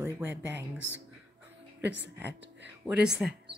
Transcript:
Wear bangs. What is that? What is that?